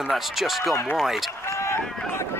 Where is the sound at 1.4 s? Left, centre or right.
Left.